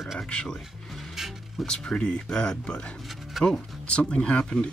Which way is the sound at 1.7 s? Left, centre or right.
Centre.